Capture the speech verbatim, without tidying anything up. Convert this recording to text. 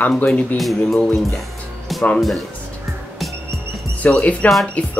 I'm going to be removing that from the list. So if not, if